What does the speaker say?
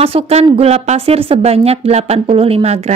Masukkan gula pasir sebanyak 85 gram.